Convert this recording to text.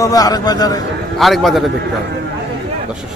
আরেক বাজারে। আরেক বাজারে দেখতে হবে। দর্শক।